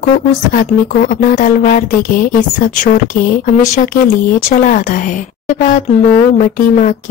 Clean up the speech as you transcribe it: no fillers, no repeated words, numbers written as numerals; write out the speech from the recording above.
को उस आदमी को अपना तलवार देके ये सब छोड़ के हमेशा के लिए चला आता है। के बाद मो मटीमा।